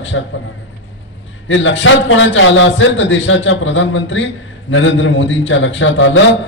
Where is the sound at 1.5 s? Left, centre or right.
Left.